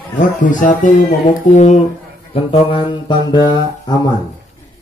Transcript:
Regu 1 memukul kentongan tanda aman.